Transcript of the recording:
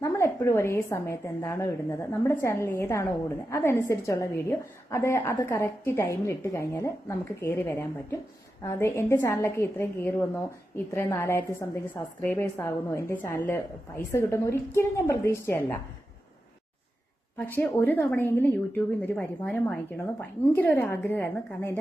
നമ്മളെപ്പോഴും ഒരേ സമയത്ത് എന്താണോ ഇടുന്നത്, നമ്മുടെ ചാനലിൽ ഏതാണോ ഓടുന്നത് അതനുസരിച്ചുള്ള വീഡിയോ അത് കറക്റ്റ് ടൈമിൽ ഇട്ട് കഴിഞ്ഞാൽ നമുക്ക് കയറി വരാൻ പറ്റും. അത് എന്റെ ചാനലൊക്കെ ഇത്രയും കയറുമെന്നോ ഇത്രയും 4000 സംതിങ് സബ്സ്ക്രൈബേഴ്സ് ആകുന്നോ എന്റെ ചാനൽ പൈസ കിട്ടുമെന്നോ ഒരിക്കലും ഞാൻ പ്രതീക്ഷിച്ചതല്ല. പക്ഷേ ഒരു തവണയെങ്കിലും യൂട്യൂബിൽ നിന്നൊരു വരുമാനം വാങ്ങിക്കണമെന്ന് ഭയങ്കര ഒരു ആഗ്രഹമായിരുന്നു. കാരണം എന്റെ